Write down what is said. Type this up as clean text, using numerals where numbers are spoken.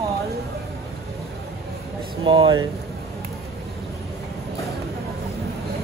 Small.